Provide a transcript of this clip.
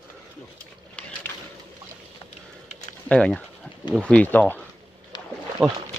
Đây cả nhà, rô phi to. Ôi.